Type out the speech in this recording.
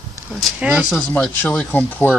Okay. This is my chili con puerco.